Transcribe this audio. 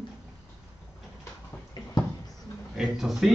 Esto sí.